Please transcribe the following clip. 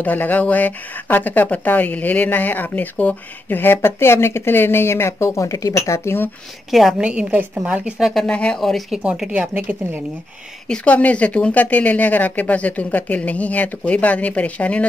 पौधा लगा हुआ है आका का पत्ता, और ये ले लेना है आपने। इसको जो है पत्ते आपने कितने लेने हैं ये मैं आपको क्वांटिटी बताती हूँ कि आपने इनका इस्तेमाल किस तरह करना है और इसकी क्वांटिटी आपने कितनी लेनी है। इसको आपने जैतून का तेल ले लें, अगर आपके पास जैतून का तेल नहीं है तो कोई बात नहीं, परेशानी होना।